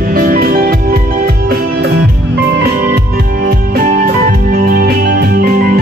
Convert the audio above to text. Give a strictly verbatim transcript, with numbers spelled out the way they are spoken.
(no speech)